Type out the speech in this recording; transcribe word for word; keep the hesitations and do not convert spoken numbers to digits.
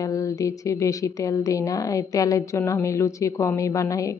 তেল দিচ্ছি, বেশি তেল দিই না। এই তেলের জন্য আমি লুচি কমই বানাই।